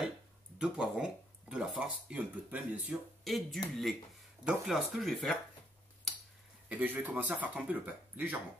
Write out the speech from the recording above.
Deux poivrons, de la farce et un peu de pain bien sûr, et du lait. Donc là, ce que je vais faire, eh bien, je vais commencer à faire tremper le pain, légèrement.